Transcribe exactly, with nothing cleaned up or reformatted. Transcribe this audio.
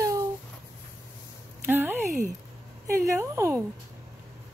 Hello. Hi. Hello.